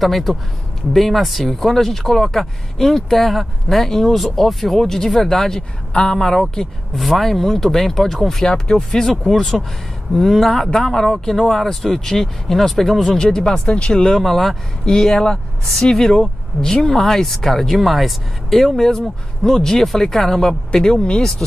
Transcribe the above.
Comportamento bem macio. E quando a gente coloca em terra, né, em uso off-road de verdade, a Amarok vai muito bem, pode confiar, porque eu fiz o curso da Amarok no Haras Tuiuti e nós pegamos um dia de bastante lama lá e ela se virou demais, cara, demais. Eu mesmo no dia falei: caramba, pneu misto.